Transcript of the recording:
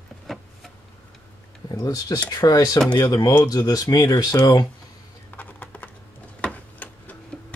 And let's just try some of the other modes of this meter. So